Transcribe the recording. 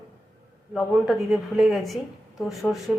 লবণটা দিতে ভুলে গেছি, তো সর্ষে।